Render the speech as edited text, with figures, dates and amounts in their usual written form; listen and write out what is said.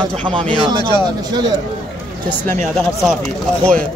وحماميات. تسلم يا ذهب صافي أخوي.